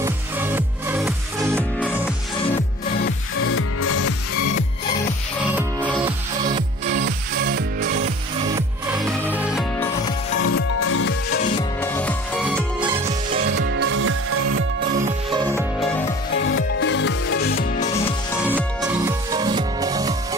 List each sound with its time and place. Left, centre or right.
0.0 s music: centre
3.3 s music: left
7.1 s music: right
9.0 s music: centre
10.4 s music: left
11.8 s music: centre
13.5 s music: right
16.5 s music: left
17.7 s music: left
18.9 s music: centre